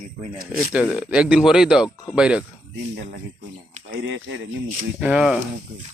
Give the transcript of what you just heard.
কই না। এটা একদিন পরেই দাও বাইরে। দিন দেড় লাগে কই না, বাইরে এসে রে নিমু কই। হ্যাঁ।